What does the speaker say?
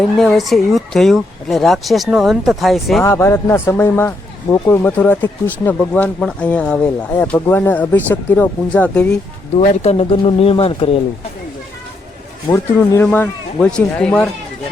બંને વચ્ચે યુદ્ધ થયું એટલે રાક્ષસનો અંત થાય છે. મહાભારતના સમયમાં ગોકુળ મથુરાથી કૃષ્ણ ભગવાન પણ અહીંયા આવેલા. અહીંયા ભગવાને અભિષેક કર્યો, પૂજા કરી, દ્વારકા નગરનું નિર્માણ કરેલું. મૂર્તિનું નિર્માણ ગોલસિંહ કુમાર.